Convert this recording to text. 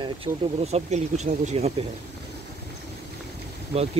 छोटे बड़ों सब के लिए कुछ ना कुछ यहाँ पे है। बाकी।